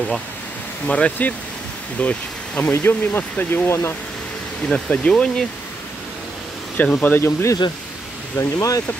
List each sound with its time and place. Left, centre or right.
0.8 s speech: centre; by 3.9 s left
4.6 s speech: centre
6.8 s speech: left
8.4 s speech: left